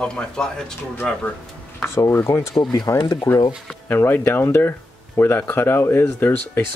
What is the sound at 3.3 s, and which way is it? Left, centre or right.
Speech, left.